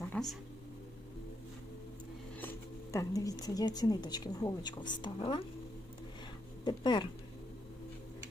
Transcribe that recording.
Зараз. Так, дивіться, я ці ниточки в голочку вставила. Тепер